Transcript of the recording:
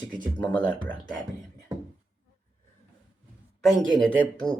Küçük küçük mamalar bıraktı evin evine. Ben gene de bu.